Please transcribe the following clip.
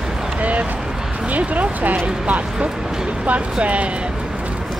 Dietro c'è il parco. Il parco è